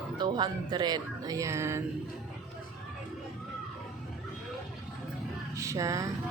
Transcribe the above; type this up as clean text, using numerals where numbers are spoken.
200. Ayan. Siya.